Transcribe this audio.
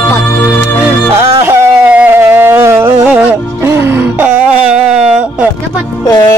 Cepot.